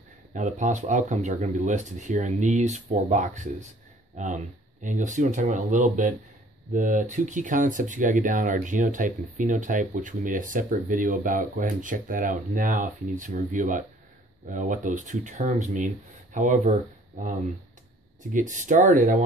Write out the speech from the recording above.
Now the possible outcomes are going to be listed here in these four boxes. And you'll see what I'm talking about in a little bit. The two key concepts you got to get down are genotype and phenotype, which we made a separate video about. Go ahead and check that out now if you need some review about what those two terms mean. However, to get started, I want